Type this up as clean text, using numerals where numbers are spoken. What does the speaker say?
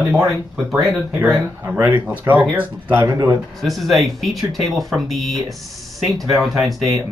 Monday morning with Brandon. Hey, Brandon. I'm ready. Let's go. You're here. Let's dive into it. So this is a featured table from the St. Valentine's Day.